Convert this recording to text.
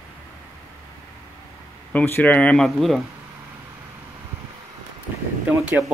Vamos tirar a armadura, ó. Então aqui a